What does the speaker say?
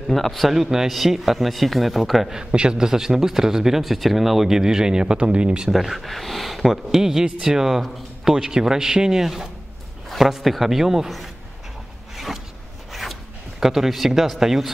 На абсолютной оси относительно этого края. Мы сейчас достаточно быстро разберемся с терминологией движения, а потом двинемся дальше. Вот. И есть точки вращения простых объемов, которые всегда остаются.